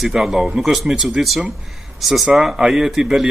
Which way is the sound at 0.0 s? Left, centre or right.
Centre.